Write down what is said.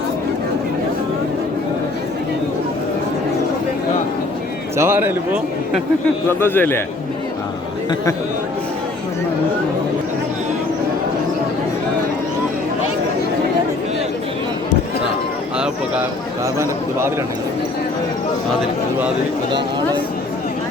സവാരല്ലേ ഇപ്പോ സന്തോഷമല്ലേ? ആ. ആ, ഇപ്പൊ കാബാന്റെ ഇത് വാതിലുണ്ട്, വാതിൽ, ഇത് വാതിൽ, അതാ ആടെ.